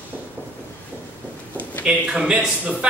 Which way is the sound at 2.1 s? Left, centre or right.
Centre.